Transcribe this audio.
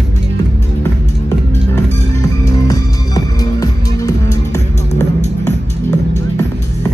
(no speech)